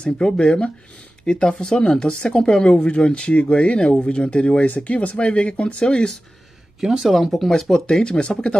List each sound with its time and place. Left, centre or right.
0.0 s speech: left
4.6 s speech: left
5.9 s speech: centre
6.8 s speech: centre
7.1 s speech: centre
8.0 s speech: left